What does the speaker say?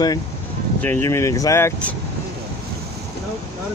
Can you give me an exact? Nope, not.